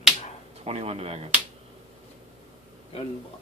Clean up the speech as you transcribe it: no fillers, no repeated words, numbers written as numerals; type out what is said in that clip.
21 to Vanguard. And block.